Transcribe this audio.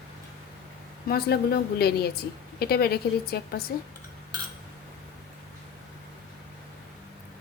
মশলাগুলো গুলে নিয়েছি, এটা এবার রেখে দিচ্ছি এক পাশে।